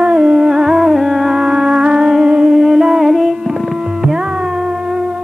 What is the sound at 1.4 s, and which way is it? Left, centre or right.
Music, right.